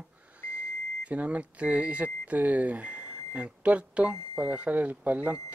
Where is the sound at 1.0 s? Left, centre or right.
Right.